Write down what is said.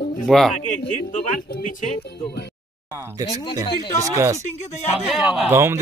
वाह। आगे हिट दो बार, पीछे दो बार। देख सकते हैं डिस्कस। गहूम।